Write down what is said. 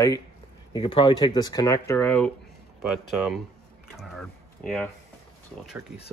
You could probably take this connector out, but kind of hard. Yeah, it's a little tricky.